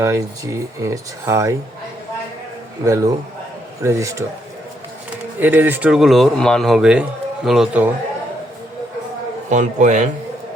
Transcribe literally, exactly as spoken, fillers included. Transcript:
I G H high value resistor. এই রেজিস্টরগুলোর মান হবে মূলত ওয়ান পয়েন্ট।